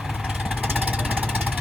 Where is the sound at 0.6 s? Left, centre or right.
Right.